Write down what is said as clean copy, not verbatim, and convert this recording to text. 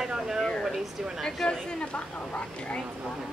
I don't know what he's doing actually. It goes in a bottle rocket, right?